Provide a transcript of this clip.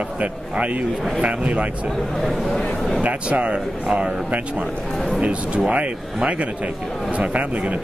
That I use, my family likes it. That's our benchmark, is am I going to take it? Is my family going to